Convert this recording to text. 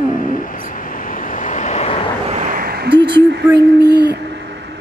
Did you bring me?